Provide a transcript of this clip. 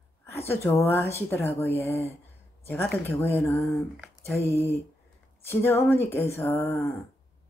아주 좋아하시더라고요. 제 같은 경우에는 저희 친정어머니께서